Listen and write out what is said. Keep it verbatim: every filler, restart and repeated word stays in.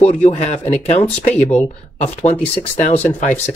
You have an accounts payable of twenty-six thousand five hundred.